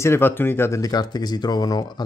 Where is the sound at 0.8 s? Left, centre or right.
Left.